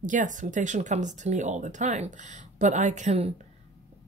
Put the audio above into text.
Yes, temptation comes to me all the time, but I can